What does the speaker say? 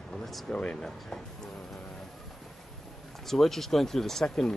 Well, let's go in. Okay. So we're just going through the second